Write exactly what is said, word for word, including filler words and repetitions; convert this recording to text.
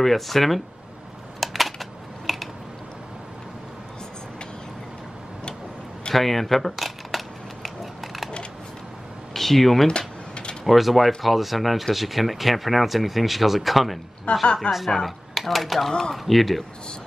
We got cinnamon, cayenne pepper, cumin, or as the wife calls it sometimes because she can, can't pronounce anything, she calls it cumin, which I think is no. funny. No, I don't. You do.